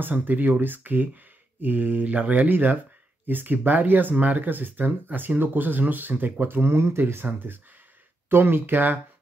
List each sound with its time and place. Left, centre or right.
0.0 s speech: right
2.5 s speech: right
6.4 s speech: right
7.2 s speech: right